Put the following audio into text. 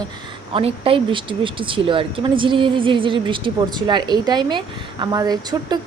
অনেকটাই বৃষ্টি বৃষ্টি ছিল আর কি, মানে ঝিরিঝিরি ঝিরিঝিরি বৃষ্টি পড়ছিল। আর এই টাইমে আমাদের ছোট্ট